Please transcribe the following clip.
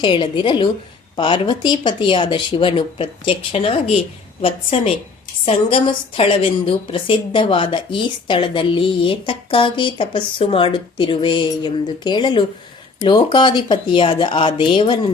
ಹೇಳದಿರಲು ಪಾರ್ವತೀಪತಿಯಾದ ಶಿವನು ಪ್ರತ್ಯಕ್ಷನಾಗಿ, ವತ್ಸನೆ, ಸಂಗಮ ಸ್ಥಳವೆಂದು ಪ್ರಸಿದ್ಧವಾದ ಈ ಸ್ಥಳದಲ್ಲಿ ಏತಕ್ಕಾಗಿ ತಪಸ್ಸು ಮಾಡುತ್ತಿರುವೆ ಎಂದು ಕೇಳಲು ಲೋಕಾಧಿಪತಿಯಾದ ಆ ದೇವನ.